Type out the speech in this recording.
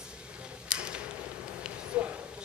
実は。